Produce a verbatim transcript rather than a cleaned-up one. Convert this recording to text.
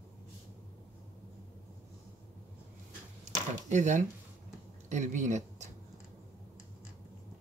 طيب، إذا ال B net.